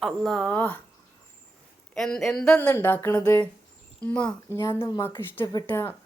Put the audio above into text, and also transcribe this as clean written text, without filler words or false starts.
അല്ലാ, എന്താന്ന് ഉണ്ടാക്കണത്? ഉമ്മ, ഞാൻ ഉമ്മാക്ക് ഇഷ്ടപ്പെട്ട.